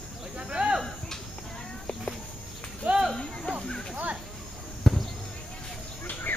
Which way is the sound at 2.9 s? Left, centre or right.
Right.